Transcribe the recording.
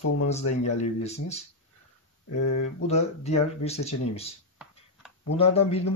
Olmanızı da engelleyebilirsiniz. Bu da diğer bir seçeneğimiz. Bunlardan birini